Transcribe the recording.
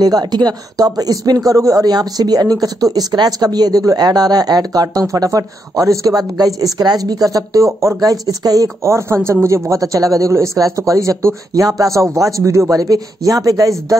मिलेगा, ठीक है ना। तो आप स्पिन करोगे और यहाँ से भी अर्निंग कर सकते हो। स्क्रैच का भी है, देख लो ऐड आ रहा है, ऐड काटता हूँ फटाफट। और इसके बाद गाइज स्क्रैच भी कर सकते हो। और गाइज इसका एक और फंक्शन मुझे बहुत अच्छा लगा, देख लो स्क्रैच तो कर ही सकते हो। यहाँ पे आओ वॉच वीडियो वाले पे, यहाँ पे गाइज 10